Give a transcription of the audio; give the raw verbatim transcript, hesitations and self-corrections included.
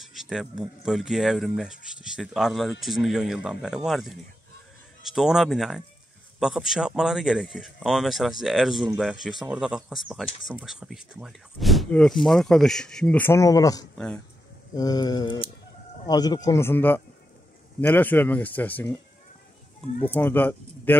İşte bu bölgeye evrimleşmiştir. İşte arılar üç yüz milyon yıldan beri var deniyor. İşte ona binaen bakıp şey yapmaları gerekiyor. Ama mesela siz Erzurum'da yaşıyorsan orada Kafkas bakacaksın, başka bir ihtimal yok. Evet Malik kardeş, şimdi son olarak Evet. e, arıcılık konusunda neler söylemek istersin? Bu konuda